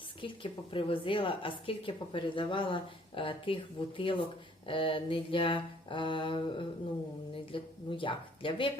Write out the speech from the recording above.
Скільки попривозила, а скільки попередавала тих бутилок не для, ну, не для, ну як, для.